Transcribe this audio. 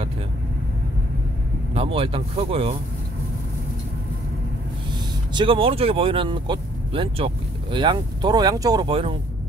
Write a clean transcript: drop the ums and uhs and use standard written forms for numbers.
같아요. 나무가 일단 크고요. 지금 오른쪽에 보이는 꽃, 왼쪽 도로 양쪽으로 보이는.